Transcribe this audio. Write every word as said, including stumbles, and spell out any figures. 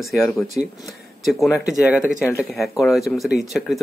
Share করছি যে কোনো একটি জায়গা থেকে চ্যানেলটাকে হ্যাক করা হয়েছে এবং সেটা ইচ্ছাকৃত।